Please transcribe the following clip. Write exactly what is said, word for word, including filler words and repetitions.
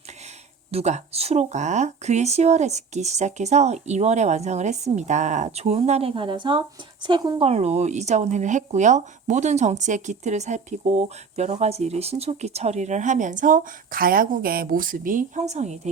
누가? 수로가 그해 시월에 짓기 시작해서 이월에 완성을 했습니다. 좋은 날에 가려서 새 궁궐로 이전을 했고요. 모든 정치의 기틀을 살피고 여러 가지 일을 신속히 처리를 하면서 가야국의 모습이 형성이